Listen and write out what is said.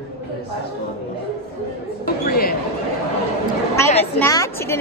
I was mad she didn't.